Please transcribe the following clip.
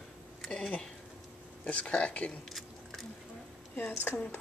It's cracking. Yeah, it's coming apart.